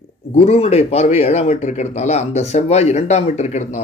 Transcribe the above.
குருவினுடைய பார்வை 7ஆம் வீட்டு இருக்கிறதுனால, அந்த செவ்வாய் 2ஆம் வீட்டு இருக்கிறதுனால.